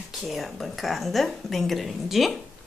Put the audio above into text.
Aqui é a bancada, bem grande.